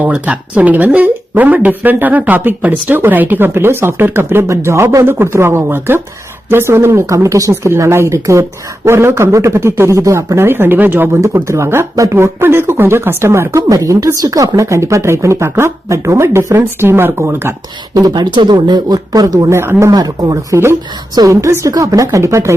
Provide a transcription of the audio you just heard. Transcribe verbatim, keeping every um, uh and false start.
உங்களுக்கு. சோ நீங்க வந்து ரொம்ப டிஃப்ரெண்டான டாபிக் படிச்சுட்டு ஒரு ஐடி கம்பெனியோ சாஃப்ட்வேர் கம்பெனியோ பட் ஜாப் வந்து கொடுத்துருவாங்க உங்களுக்கு. ஜஸ்ட் வந்து நீங்க கம்யூனிகேஷன் ஸ்கில் நல்லா இருக்கு, ஓரளவு கம்ப்யூட்டர் பத்தி தெரியுது அப்படின்னாவே கண்டிப்பா ஜாப் வந்து கொடுத்துருவாங்க. பட் ஒர்க் பண்றதுக்கு கொஞ்சம் கஷ்டமா இருக்கும். பட் இன்ட்ரெஸ்ட் இருக்கு அப்படின்னா கண்டிப்பா ட்ரை பண்ணி பார்க்கலாம். பட் ரொம்ப டிஃபரெண்ட் ஸ்ட்ரீமா இருக்கும் உங்களுக்கு. நீங்க படிச்சது ஒண்ணு, ஒர்க் போறது ஒண்ணு, அந்த மாதிரி இருக்கும் உங்களுக்கு feeling. So interest இருக்கு அப்படின்னா கண்டிப்பா ட்ரை.